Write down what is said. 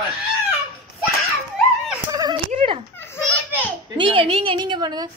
இருடா. நீங்க பண்ணுங்க.